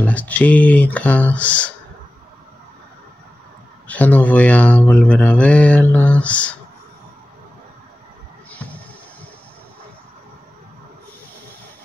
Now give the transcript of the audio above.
Las chicas. Ya no voy a volver a verlas.